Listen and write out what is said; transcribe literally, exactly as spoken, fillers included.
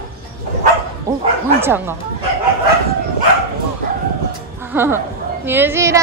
お、ワンちゃんが。ニュージーラン